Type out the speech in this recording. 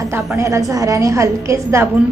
आता आपण याला झाऱ्याने हलकेच दाबून.